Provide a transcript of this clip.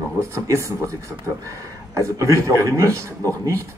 Noch was zum Essen, was ich gesagt habe. Also bitte noch nicht.